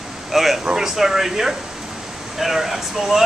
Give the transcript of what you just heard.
Okay, we're gonna start right here at our Expo.